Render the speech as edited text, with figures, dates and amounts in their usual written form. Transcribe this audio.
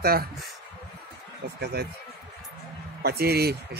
Так сказать, потерей.